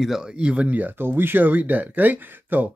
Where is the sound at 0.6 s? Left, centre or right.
Right.